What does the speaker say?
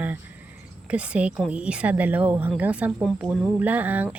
Kasi kung iisa, dalawa o hanggang 10 puno laang.